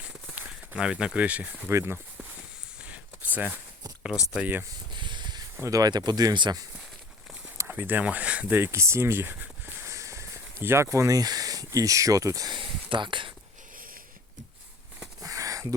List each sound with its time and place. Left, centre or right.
0.8 s speech: centre
1.7 s speech: right
2.8 s a sound: right
4.0 s speech: centre
4.9 s a sound: right
5.5 s speech: right
7.7 s speech: right
8.7 s speech: right
9.8 s a sound: right
10.6 s speech: right
10.8 s speech: right
15.2 s a sound: right